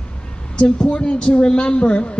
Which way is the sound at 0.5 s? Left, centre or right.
Left.